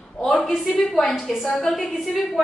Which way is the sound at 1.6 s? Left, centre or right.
Centre.